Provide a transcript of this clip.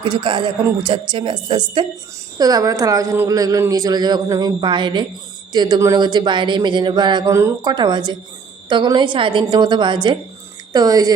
কিছু কাজ এখন গুছাচ্ছি আমি আস্তে আস্তে। তো তারপরে থালা বাসনগুলো এগুলো নিয়ে চলে যাবো এখন আমি বাইরে, যেহেতু মনে করছি বাইরেই মেজে নেবো। আর এখন কটা বাজে? তখন ওই 3:30 মতো বাজে। তো ওই যে।